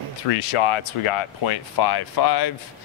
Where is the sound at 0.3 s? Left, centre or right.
Left.